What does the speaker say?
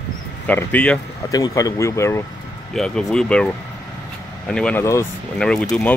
Carretilla. I think we call it wheelbarrow. Yeah, it's a wheelbarrow. I need one of those whenever we do